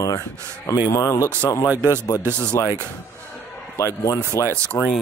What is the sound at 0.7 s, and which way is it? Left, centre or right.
Speech, left.